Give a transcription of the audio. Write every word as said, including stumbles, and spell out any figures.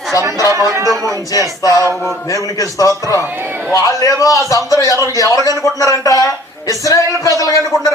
సంద్రమందు ముంచేస్తావు. దేవునికి స్తోత్రం. వాళ్ళేమో ఆ సముద్రం ఎవరు ఎవరు కనుకుంటున్నారంట? ఇస్రాయేల్ ప్రజలు కనుకుంటున్నారు.